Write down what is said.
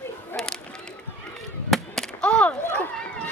Right. Oh, cool.